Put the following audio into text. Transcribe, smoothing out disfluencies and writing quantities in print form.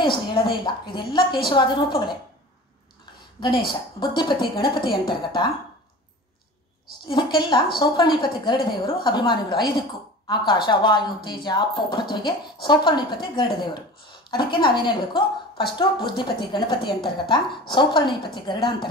ಹೆಸರು ಹೇಳೋದೇ ಇಲ್ಲ, ಇದೆಲ್ಲ ಕೇಶವಾದಿ ರೂಪಗಳೇ. ಗಣೇಶ ಬುದ್ಧಿಪತಿ ಗಣಪತಿ ಅಂತರ್ಗತ. ಇದಕ್ಕೆಲ್ಲ ಸೌಪರ್ಣಿಪತಿ ಗರುಡದೇವರು ಅಭಿಮಾನಿಗಳು. ಐದಕ್ಕೂ ಆಕಾಶ, ವಾಯು, ತೇಜ, ಅಪ್ಪು, ಪೃಥ್ವಿಗೆ ಸೌಪರ್ಣಿಪತಿ ಗರುಡದೇವರು. ಅದಕ್ಕೆ ನಾವೇನು ಹೇಳಬೇಕು? ಫಸ್ಟು ಬುದ್ಧಿಪತಿ ಗಣಪತಿ ಅಂತರ್ಗತ, ಸೌಪರ್ಣಿಪತಿ ಗರುಡ ಅಂತರ್ಗತ.